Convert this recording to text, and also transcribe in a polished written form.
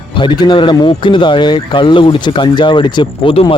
ഭരിക്കുന്നവരുടെ മൂക്കിന് താഴെ കള്ള് കുടിച്ച് കഞ്ചാവടിച്ച് പൊതു